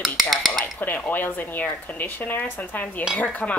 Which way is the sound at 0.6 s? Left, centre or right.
Left.